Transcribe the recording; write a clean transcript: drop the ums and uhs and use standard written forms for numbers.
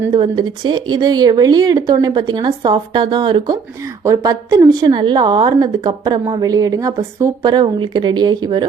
வந்துருச்சு. இது வெளியே எடுத்தோடனே பார்த்தீங்கன்னா சாஃப்டாக தான் இருக்கும். ஒரு 10 நிமிஷம் நல்லா ஆறுனதுக்கு அப்புறமா வெளியே எடுங்க. அப்போ சூப்பராக உங்களுக்கு ரெடியாகி வரும்.